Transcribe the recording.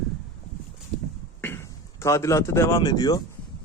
Tadilatı devam ediyor.